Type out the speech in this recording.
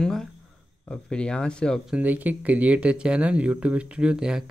और फिर यहाँ से ऑप्शन देखिए create a channel YouTube studio, तो यहाँ।